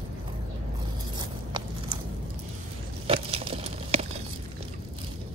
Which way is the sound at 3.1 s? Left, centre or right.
Centre.